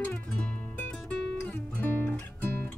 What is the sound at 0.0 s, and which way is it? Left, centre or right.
Music, centre.